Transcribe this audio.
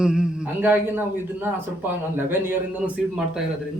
ಹಂಗಾಗಿ ನಾವು ಇದನ್ನ ಸ್ವಲ್ಪ ನಾನು 11 ಇಯರ್ ಇಂದನೂ ಸೀಡ್ ಮಾಡ್ತಾ ಇರೋದ್ರಿಂದ.